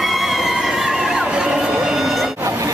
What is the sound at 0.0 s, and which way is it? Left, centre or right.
Crowd, centre.